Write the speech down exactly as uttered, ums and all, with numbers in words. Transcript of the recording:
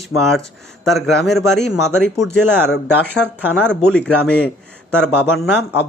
March. তার গ্রামের বাড়ি মাদারীপুর জেলার ডাসার থানার বলিগ্রামে। তার বাবার নাম।